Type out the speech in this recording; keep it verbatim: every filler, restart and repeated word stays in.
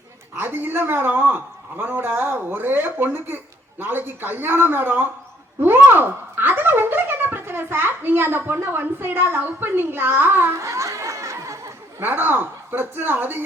அது இல்ல மேடம், அவனோட ஒரே பொண்ணுக்கு நாளைக்கு கல்யாணம் மேடம். ஓ, அதுல உங்களுக்கு என்ன பிரச்சனை சார்? நீங்க அந்த பொண்ணை ஒன் சைடா லவ் பண்ணீங்களா? மேடம், பிரச்சனை அது.